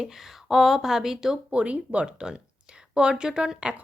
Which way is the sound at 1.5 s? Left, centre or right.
Right.